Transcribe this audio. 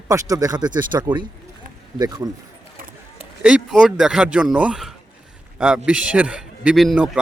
পাশটা দেখাতে চেষ্টা করি। দেখুন, এই ফোর্ট দেখার জন্য বিশ্বের বিভিন্ন।